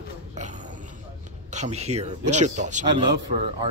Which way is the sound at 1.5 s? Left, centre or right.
Centre.